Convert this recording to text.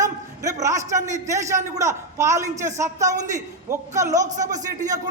రేపు రాష్ట్రాన్ని, దేశాన్ని కూడా పాలించే సత్తా ఉంది. ఒక్క లోక్సభ సీటు ఇవ్వకుండా.